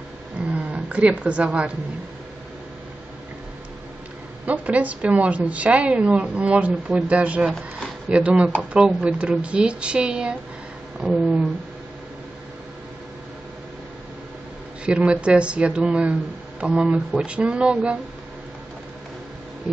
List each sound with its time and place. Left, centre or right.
0.4 s a sound: centre
4.5 s a woman's voice: right
14.9 s speech: centre